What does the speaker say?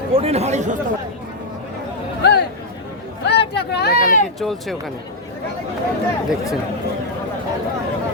লেখালেখি চলছে ওখানে, দেখছেন।